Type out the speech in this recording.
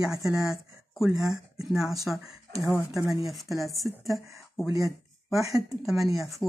على 3 كلها 12، هو 8 في 3 6، وباليد 1، 8 في.